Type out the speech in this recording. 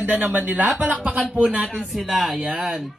Ganda naman nila. Palakpakan po natin sila. Ayan.